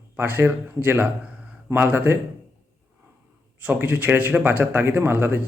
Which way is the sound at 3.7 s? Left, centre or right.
Right.